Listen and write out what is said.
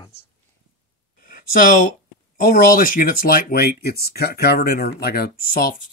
So overall, this unit's lightweight. It's covered in like a soft